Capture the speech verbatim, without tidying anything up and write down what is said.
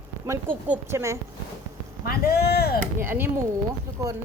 มันกรุบกรุบใช่ไหม มาเด้อ เนี่ยอันนี้หมูทุกคน